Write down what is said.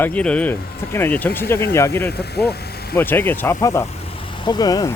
이야기를, 특히나 이제 정치적인 이야기를 듣고 뭐 제게 좌파다 혹은